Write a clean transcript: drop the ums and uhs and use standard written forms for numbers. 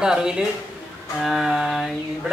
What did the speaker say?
അറിവിൽ ഇവിടെ.